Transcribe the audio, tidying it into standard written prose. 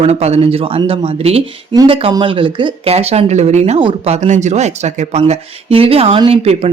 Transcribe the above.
15 ரூபா. அந்த மாதிரி இந்த கம்மல்களுக்கு கேஷ் ஆன் டெலிவரினா ஒரு 15 ரூபா எக்ஸ்ட்ரா கேட்பாங்க. இதுவே ஆன்லைன் பே.